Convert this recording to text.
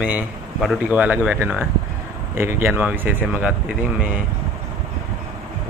මේ බඩු ටික ඔයාලගේ වැටෙනවා. ඒක කියන්න මම විශේෂයෙන්ම ගත්තේ. ඉතින් මේ.